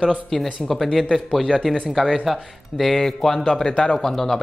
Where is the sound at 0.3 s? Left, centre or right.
Centre.